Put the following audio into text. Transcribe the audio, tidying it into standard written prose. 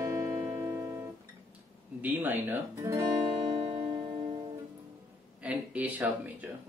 D minor and A sharp major.